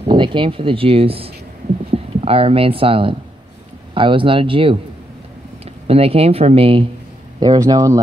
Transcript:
When they came for the Jews, I remained silent. I was not a Jew. When they came for me, there was no one left.